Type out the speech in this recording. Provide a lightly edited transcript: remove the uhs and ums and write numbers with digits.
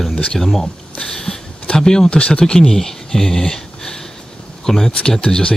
るんですけども、食べようとした時に、このね、付き合ってる女性。